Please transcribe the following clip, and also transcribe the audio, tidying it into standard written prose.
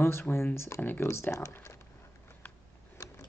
Most wins, and it goes down.